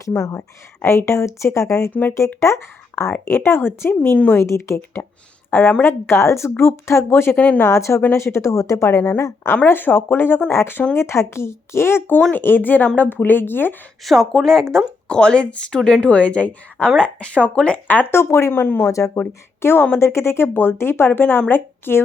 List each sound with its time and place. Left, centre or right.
0.0 s a woman's voice: left
0.3 s speech: left
1.9 s speech: left
2.1 s speech: left
5.5 s speech: left
7.3 s speech: left
7.6 s a woman's voice: left
8.9 s speech: left
14.0 s speech: centre; by 18.1 s left
18.1 s speech: left
18.9 s a woman's voice: left
19.6 s speech: left